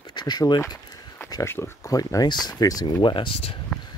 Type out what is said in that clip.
Patricia Lake, which actually looks quite nice, facing west.